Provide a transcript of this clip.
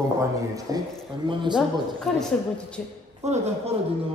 Companie, știi? Animalele Da? sălbatice. Care sălbatice? Alea de afară din.